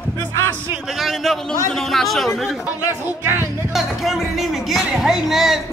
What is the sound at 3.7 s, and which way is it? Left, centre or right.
Speech, centre.